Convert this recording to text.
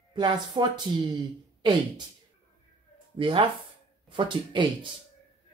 Plus 48. We have 48.